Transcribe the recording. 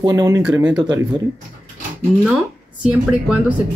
¿Pone un incremento tarifario? No, siempre y cuando se